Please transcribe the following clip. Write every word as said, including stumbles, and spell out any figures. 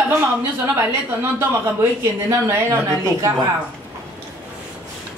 Ava makambo nyonso na balettre non, ntango makambo ekende nano na ye nano naleka awa.